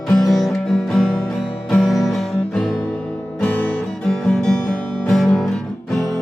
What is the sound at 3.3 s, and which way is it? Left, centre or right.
Music, left.